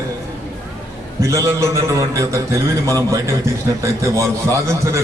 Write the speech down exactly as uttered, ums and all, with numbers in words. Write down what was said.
పిల్లలలో ఉన్నటువంటి ఒక తెలివిని మనం బయటకు తీసినట్టయితే వారు సాధించలేరు.